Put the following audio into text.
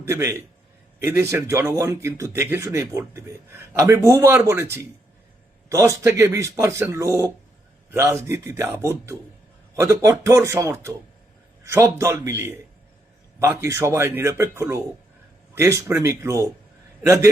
দেবে। এদেশের জনগণ কিন্তু দেখে শুনে ভোট দেবে। আমি বহুবার বলেছি, 10 থেকে 20% লোক রাজনীতিতে আবদ্ধ, হয়তো কঠোর সমর্থক সব দল মিলিয়ে, বাকি সবাই নিরপেক্ষ লোক, দেশপ্রেমিক লোক। এরা।